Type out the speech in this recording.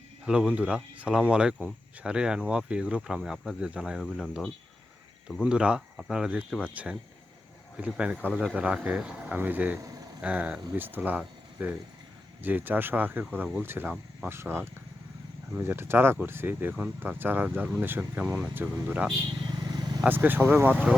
Hello বন্ধুরা, সালামু আলাইকুম। সারে অ্যান্ড ওয়াফি এগ্রো ফার্মে আপনাদের জানাই অভিনন্দন। তো বন্ধুরা, আপনারা দেখতে পাচ্ছেন ফিলিপাইন কালো জাতের আখের আমি যে বীজতলা যে 400 আখের কথা বলছিলাম, 500 আখ আমি যেটা চারা করছি, দেখুন তার চারার জার্মিনেশন কেমন হচ্ছে বন্ধুরা। আজকে সবে মাত্র।